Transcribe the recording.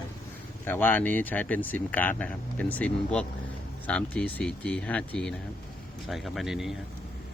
แต่ว่าอันนี้ใช้เป็นซิมการ์ดนะครับ เป็นซิมพวก 3G 4G 5G นะครับ ใส่เข้าไปในนี้ครับ